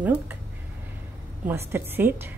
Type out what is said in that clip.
Milk, mustard seed.